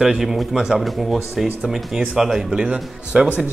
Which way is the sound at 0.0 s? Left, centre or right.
Centre.